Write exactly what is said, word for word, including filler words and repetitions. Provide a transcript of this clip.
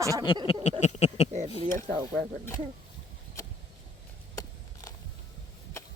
เห็นเลี้ยงเสาไปเพิ่น.